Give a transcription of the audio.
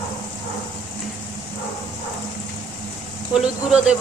হলুদ গুঁড়ো দেব।